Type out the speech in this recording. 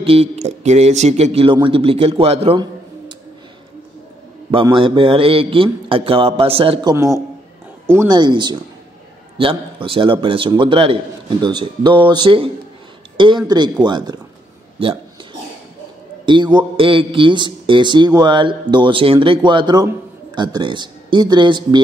X quiere decir que aquí lo multiplica el 4. Vamos a despejar X. Acá va a pasar como una división, ¿ya? O sea, la operación contraria. Entonces, 12 entre 4, ¿ya? X es igual 12 entre 4 a 3. Y 3 viene.